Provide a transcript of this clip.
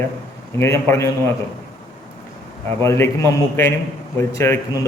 ഇങ്ങനെ ഞാൻ പറഞ്ഞു എന്ന് മാത്രം. അപ്പോൾ അതിലേക്ക് മമ്മൂക്കേനും വലിച്ചിഴക്കുന്നുണ്ട്.